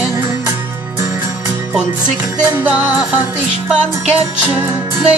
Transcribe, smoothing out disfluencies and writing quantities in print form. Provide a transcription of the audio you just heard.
Un zick däm Dag hatt ich beim Catche ne